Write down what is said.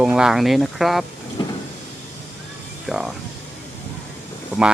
ลงรางนี้นะครับ ก็ ประมาณ